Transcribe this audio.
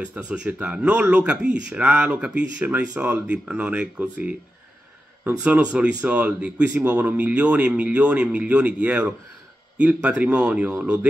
Questa società non lo capisce, ah, lo capisce, ma i soldi, ma non è così. Non sono solo i soldi, qui si muovono milioni e milioni e milioni di euro. Il patrimonio lo